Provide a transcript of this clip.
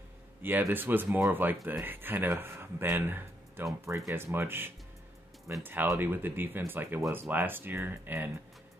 Yeah, this was more of like the kind of bend, don't break as much mentality with the defense like it was last year. And